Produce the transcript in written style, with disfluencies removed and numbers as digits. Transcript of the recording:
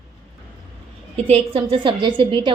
इथे 1 चमचा सब्जाचे बी.